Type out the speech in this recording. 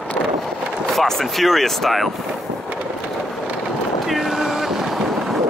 Fast and Furious style.